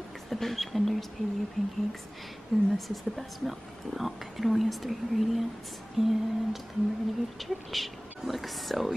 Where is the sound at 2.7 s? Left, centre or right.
Centre.